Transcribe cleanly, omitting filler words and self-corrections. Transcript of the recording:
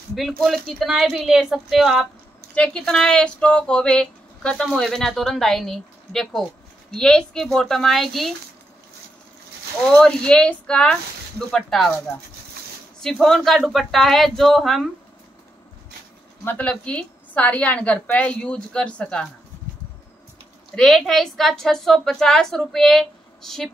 बिल्कुल कितना ही भी ले सकते हो आप, चाहे कितना ही स्टॉक होवे, खत्म होए बिना तो रंदा ही नहीं। देखो, ये इसकी बॉटम आएगी और ये इसका दुपट्टा आवेगा। शिफॉन का दुपट्टा है जो हम मतलब कि सारी हाण घर पे यूज कर सकां हां। रेट है इसका 650 रुपये। शिप।